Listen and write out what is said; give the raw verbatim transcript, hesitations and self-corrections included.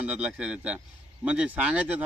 अंदाज लक्षात यायचा. म्हणजे सांगायचं.